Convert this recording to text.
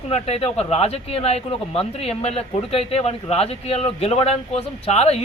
ఒక రాజకీయ నాయకులు, ఒక మంత్రి, ఎమ్మెల్యే కొడుకైతే వానికి రాజకీయాల్లో గెలవడానికి కోసం చాలా.